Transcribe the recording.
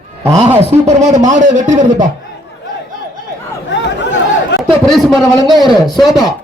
ஆஹா, super மாடு, மாடு வெற்றி பெறுதுப்பா. பிரைஸ் மாடு வழங்க ஒரு சோபா.